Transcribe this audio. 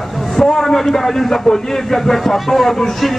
Fora neoliberalismo da Bolívia, do Equador, do Chile.